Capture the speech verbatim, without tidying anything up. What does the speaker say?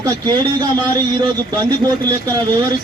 ఒక కేడీగా మారి ఈ రోజు బందిపోటు లెక్కన వ్యవహరిస్తూ.